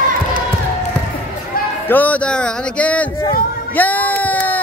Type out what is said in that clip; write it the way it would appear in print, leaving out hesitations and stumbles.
Go, Dara, and again. Yeah!